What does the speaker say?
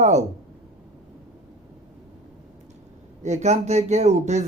এখান থেকে উঠে।